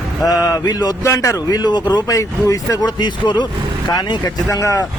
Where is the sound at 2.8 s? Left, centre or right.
Left.